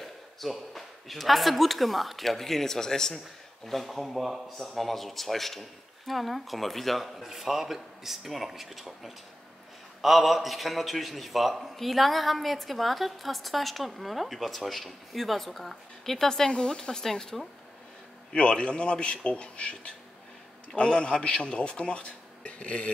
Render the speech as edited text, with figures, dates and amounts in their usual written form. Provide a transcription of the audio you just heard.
So, ich und Hast du gut gemacht. Ja, wir gehen jetzt was essen und dann kommen wir, ich sag mal so 2 Stunden. Ja, ne? Kommen wir wieder. Die Farbe ist immer noch nicht getrocknet. Aber ich kann natürlich nicht warten. Wie lange haben wir jetzt gewartet? Fast 2 Stunden, oder? Über 2 Stunden. Über sogar. Geht das denn gut? Was denkst du? Ja, die anderen habe ich... Oh, shit. Die anderen habe ich schon drauf gemacht.